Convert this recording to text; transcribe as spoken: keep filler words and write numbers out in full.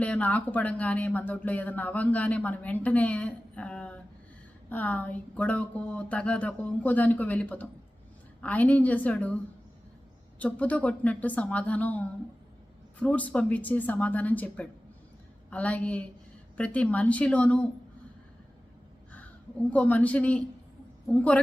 ఏమైనా ఆకుపడంగానే, మన దొడ్లో ఏదైనా అవంగానే మనం వెంటనే ఆ, ఆ, గొడవకో తగాదకో ఇంకో దానికో వెళ్ళిపోతాం. ఆయన ఏం చేశాడు? చెప్పుతో కొట్టినట్టు సమాధానం, ఫ్రూట్స్ పంపించి సమాధానం చెప్పాడు. అలాగే ప్రతి మనిషిలోనూ ఇంకో మనిషిని ఇంకో.